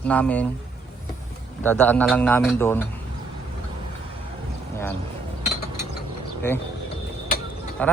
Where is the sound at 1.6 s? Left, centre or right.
Centre.